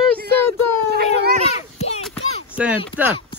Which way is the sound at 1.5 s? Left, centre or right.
Left.